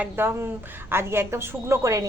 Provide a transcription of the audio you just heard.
একদম আজকে একদম শুকনো করে।